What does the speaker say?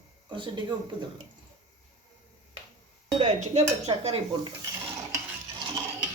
ஒரு சிட்டிகை உப்பு தூள். சூடாகிடுச்சுங்க. இப்போ சர்க்கரை போட்டுரும்.